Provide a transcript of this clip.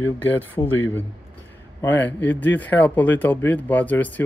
Will get fully even. Alright, it did help a little bit, but there's still